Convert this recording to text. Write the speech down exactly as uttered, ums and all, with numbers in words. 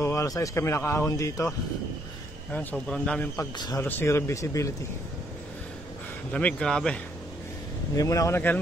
Alas sais kami nakaahon dito. Ayan, sobrang daming pag, halos zero visibility. Lamig, grabe. Hindi muna ako nag-helmet.